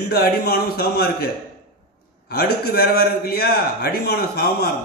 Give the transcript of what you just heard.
ரெண்டு அடிமானம் சமமாக இருக்கு, அடுக்கு வேற வேற இருக்கு இல்லையா? அடிமானம் சமமாக.